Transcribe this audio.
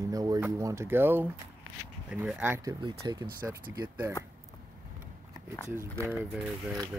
You know where you want to go, and you're actively taking steps to get there. It is very, very, very, very